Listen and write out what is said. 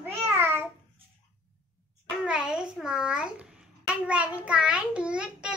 Bear. I'm very small and very kind little.